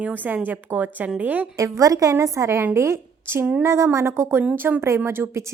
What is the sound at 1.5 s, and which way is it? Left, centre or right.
A woman's voice, right.